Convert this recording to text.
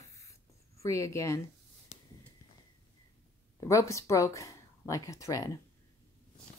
free again. The ropes broke like a thread.